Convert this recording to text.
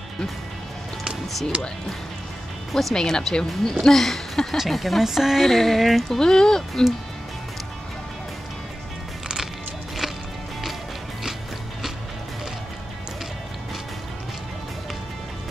Let's see what's Megan up to. Drinking my cider. Whoop.